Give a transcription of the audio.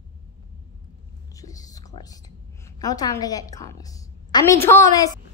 Jesus Christ. No time to get Thomas. I mean Thomas!